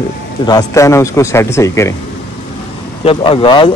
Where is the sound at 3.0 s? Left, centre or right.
Centre.